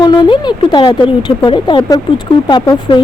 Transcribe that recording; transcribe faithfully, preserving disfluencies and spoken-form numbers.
কোনো দিন একটু তাড়াতাড়ি উঠে পড়ে। তারপর পুচকুর পাপা ফ্রেশ।